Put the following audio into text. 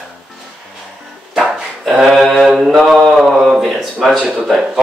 Tak, no więc macie tutaj.